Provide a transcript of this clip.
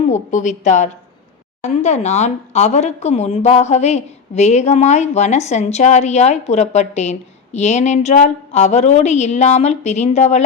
ஒப்புவித்தார். அந்த நான் அவருக்கு முன்பாகவே வேகமாய் வனசஞ்சாரியாய்ப் புறப்பட்டேன். ஏனென்றால் அவரோடு இல்லாமல் பிரிந்தவளாய்.